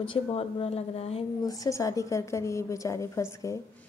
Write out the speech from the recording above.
मुझे बहुत बुरा लग रहा है, मुझसे शादी कर कर ये बेचारे फंस गए।